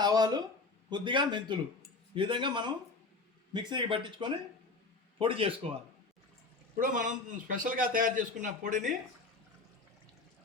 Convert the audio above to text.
ఆవాలు, కొద్దిగా మెంతులు. ఈ విధంగా మనం మిక్సీకి పట్టించుకొని పొడి చేసుకోవాలి. ఇప్పుడు మనం స్పెషల్గా తయారు చేసుకున్న పొడిని.